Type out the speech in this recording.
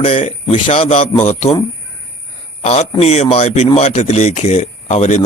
വിഷാദാത്മകത്വം ആത്മീയമായ പിന്മാറ്റത്തിലേക്ക് അവരെ.